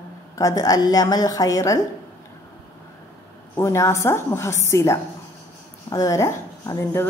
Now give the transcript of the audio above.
ഖദ് അല്ലമൽ ഖൈറൽ ഉനാസ മുഹസ്സില. അതുവരെ അതിന്റെ.